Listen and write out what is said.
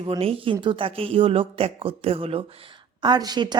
জীবনেই কিন্তু তাকে ইহলোক ত্যাগ করতে হলো। আর সেটা।